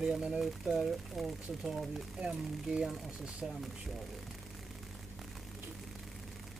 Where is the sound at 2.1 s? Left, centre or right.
Centre.